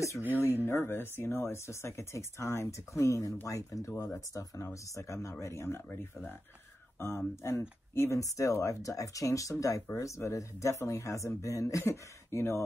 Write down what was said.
Just really nervous, you know, it's just like it takes time to clean and wipe and do all that stuff. And I was just like, I'm not ready. I'm not ready for that. And even still, I've changed some diapers, but it definitely hasn't been, you know,